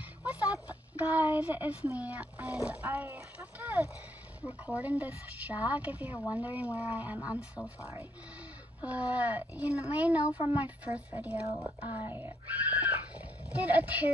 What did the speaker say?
What's up, guys? It's me, and I have to record in this shack. If you're wondering where I am, I'm so sorry. But you may know from my first video, I did a tear.